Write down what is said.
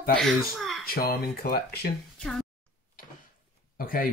That was Charming Collection. Okay,